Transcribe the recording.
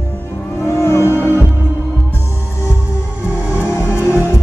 (no speech)